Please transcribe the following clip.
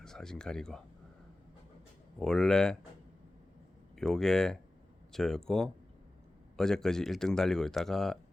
사진 가리고 원래 요게 저였고 어제까지 1등 달리고 있다가.